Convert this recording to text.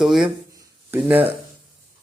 തുകയും പിന്നെ.